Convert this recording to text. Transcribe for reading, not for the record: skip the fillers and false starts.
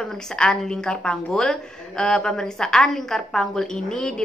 Pemeriksaan lingkar panggul. Pemeriksaan lingkar panggul ini